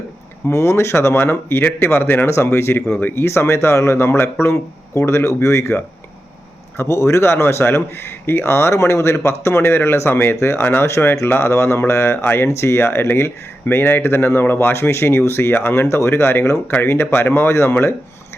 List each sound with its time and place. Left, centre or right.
0.4 s speech: left
3.2 s speech: left
6.7 s speech: left